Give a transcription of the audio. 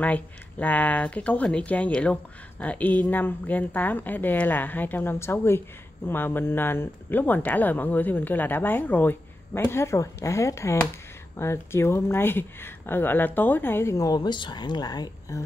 Này là cái cấu hình y chang vậy luôn, i5 Gen 8 SD là 256 GB. Nhưng mà mình lúc mình trả lời mọi người thì mình kêu là đã bán rồi, bán hết rồi, đã hết hàng. Chiều hôm nay, gọi là tối nay thì ngồi mới soạn lại.